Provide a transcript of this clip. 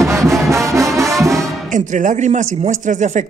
Entre lágrimas y muestras de afecto.